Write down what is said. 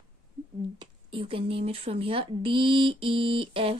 You can name it from here, DEF.